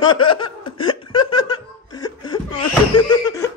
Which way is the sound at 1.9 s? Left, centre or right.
Centre.